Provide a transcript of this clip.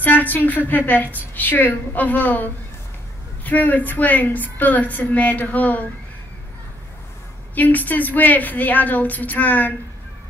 Searching for pipit, shrew or vole, through its wings bullets have made a hole. Youngsters wait for the adult's return.